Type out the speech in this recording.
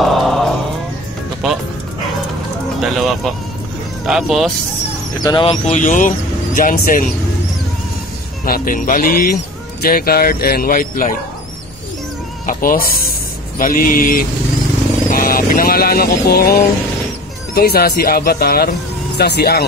Ito po. Dalawa po. Tapos, ito naman po yung Jansen natin. Bali, checkered and white light. Tapos, bali, pinangalanan ko po itong isa si Avatar, isa si Ang.